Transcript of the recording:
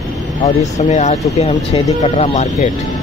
और इस समय आ चुके हैं हम छेदी कटरा मार्केट।